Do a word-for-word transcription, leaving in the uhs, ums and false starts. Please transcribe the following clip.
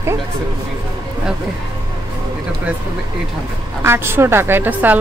ওকে, এটা প্রাইস পড়বে আটশো। আটশো টাকা। এটা।